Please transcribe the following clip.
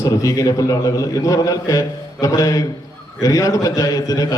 റഫീഖിനെ പോലുള്ള ആളുകൾ എന്ന് പറഞ്ഞാൽ നമ്മുടെ എറിയാട് പഞ്ചായത്തിന്.